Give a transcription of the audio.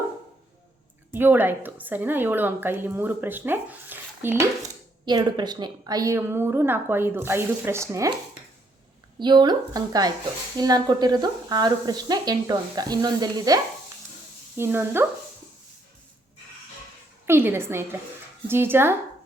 7 ಆಯಿತು, ಸರಿನಾ? 7 ಅಂಕ. ಇಲ್ಲಿ 3 ಪ್ರಶ್ನೆ, ಇಲ್ಲಿ 2 ಪ್ರಶ್ನೆ, 3, 4, 5, 5 ಪ್ರಶ್ನೆ, 7 ಅಂಕ ಆಯಿತು. ಇಲ್ಲಿ ನಾನು ಕೊಟ್ಟಿರೋದು 6 ಪ್ರಶ್ನೆ, 8 ಅಂಕ. ಇನ್ನೊಂದೆಲ್ಲಿದೆ? ಇನ್ನೊಂದು ಇಲ್ಲಿದೆ ಸ್ನೇಹಿತರೆ. ಜೀಜಾ.